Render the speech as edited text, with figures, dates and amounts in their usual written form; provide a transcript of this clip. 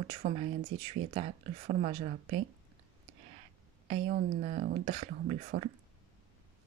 تشوفوا معايا نزيد شوية تاع ال fromage râpé ايا وندخلهم للفرن.